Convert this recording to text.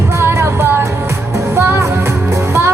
Барабан, бам, бам.